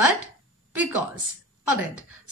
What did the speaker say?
But because. Alright.